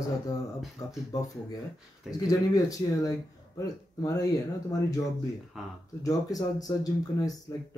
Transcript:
सा था, अब काफ़ी बफ हो गया है। इसकी जर्नी भी अच्छी है लाइक, पर तुम्हारा ये है ना, तुम्हारी जॉब भी है। हाँ। तो जॉब के साथ साथ जिम करना is like.